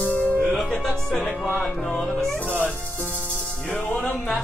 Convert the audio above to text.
Look at that sine qua non of a stud. You want a